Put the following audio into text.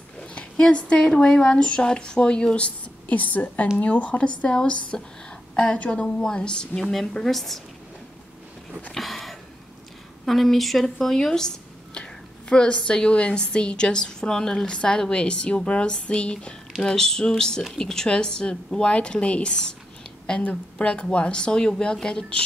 Here instead we want shot for you is a new hot sales Air Jordan 1's new members. Now let me show it for you. First, you will see just from the sideways, you will see the shoes express white lace and black one, so you will get.